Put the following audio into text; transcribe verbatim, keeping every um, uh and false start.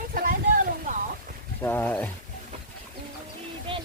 สไลเดอร์ลงเหรอ ใช่ อุ้ยแม่